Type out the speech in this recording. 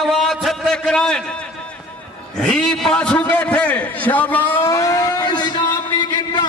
آواز چھتے کرائن۔ ہیں پاسوں ٻیٹھے۔ شاباش۔ انعام نہیں گھندا۔